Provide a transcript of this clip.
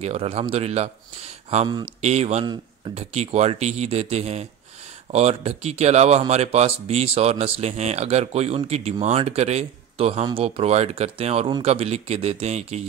और अल्हम्दुलिल्लाह हम A1 ढक्की क्वालिटी ही देते हैं। और ढक्की के अलावा हमारे पास 20 और नस्लें हैं, अगर कोई उनकी डिमांड करे तो हम वो प्रोवाइड करते हैं और उनका भी लिख के देते हैं कि।